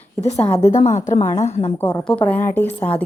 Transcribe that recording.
ഇത് സാധ്യത മാത്രമാണ്, നമുക്ക് ഉറപ്പ് പറയാനായിട്ട്.